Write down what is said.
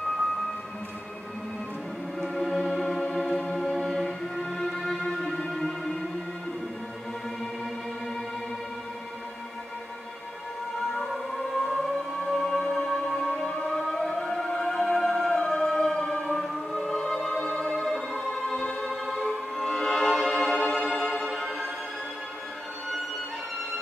(no speech)